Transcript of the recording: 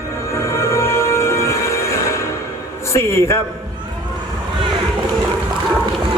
4ครับ